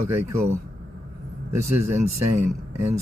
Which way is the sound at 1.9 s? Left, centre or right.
Right.